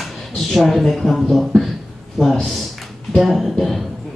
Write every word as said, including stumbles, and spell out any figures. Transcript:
to try to make them look less dead.